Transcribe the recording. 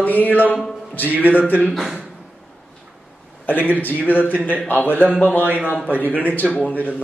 നീളം ജീവിതത്തിൽ അല്ലെങ്കിൽ ജീവിതത്തിന്റെ അവലംബമായി നാം പരിഗണിച്ചു പോന്നിരുന്ന.